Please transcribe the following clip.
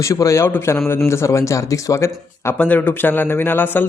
कृषीपुरा या यूट्यूब चॅनलमध्ये तुमचं सर्वांचे हार्दिक स्वागत. आपण जर यूट्यूब चॅनलला नवीन आला असाल.